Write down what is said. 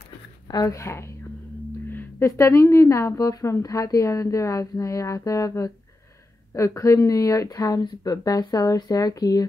Okay. The stunning new novel from Tatiana de Rosnay, author of acclaimed New York Times bestseller Sarah Key,